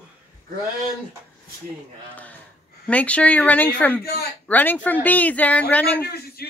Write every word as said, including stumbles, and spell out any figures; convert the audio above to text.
Grand. Make sure you're running from running from bees, Aaron. Running.